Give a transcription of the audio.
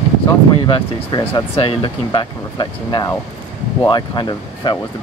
So after my university experience, I'd say looking back and reflecting now, what I kind of felt was the